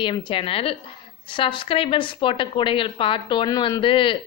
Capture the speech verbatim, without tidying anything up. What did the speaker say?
M channel. Subscribers போட்ட கூடைகள் part one வந்து.